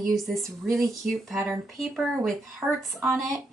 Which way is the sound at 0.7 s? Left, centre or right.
Centre.